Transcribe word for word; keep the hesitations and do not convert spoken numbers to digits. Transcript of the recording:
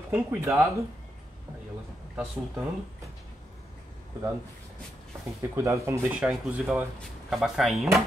Com cuidado. Aí ela tá soltando. Cuidado. Tem que ter cuidado para não deixar, inclusive, ela acabar caindo.